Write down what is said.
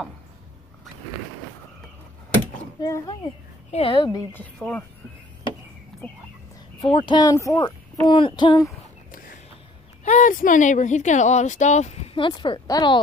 Yeah, I think it would be just 410, 410. That's my neighbor. He's got a lot of stuff. That's for that all.